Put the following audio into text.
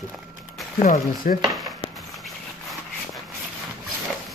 Tütün haznesi.